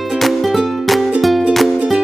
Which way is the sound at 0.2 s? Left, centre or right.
Centre.